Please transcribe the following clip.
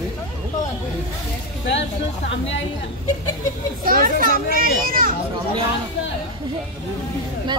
Sir सामने आइए। Sir सामने आइए ना। मैं।